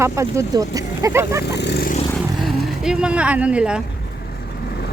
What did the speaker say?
Pagdudot. Yung mga ano nila.